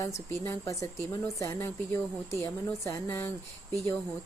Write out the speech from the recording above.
Supinaṃ passati, manussānaṃ piyo hoti, amanussānaṃ piyo hoti,